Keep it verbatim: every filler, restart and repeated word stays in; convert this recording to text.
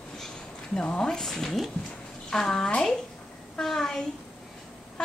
No, así. I, I.